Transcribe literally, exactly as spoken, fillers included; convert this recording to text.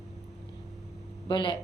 Böyle.